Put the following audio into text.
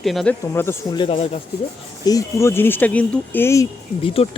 এনাদের তোমরা তো শুনলে দাদার কাছ থেকে, এই পুরো জিনিসটা কিন্তু এই ভিতরটা।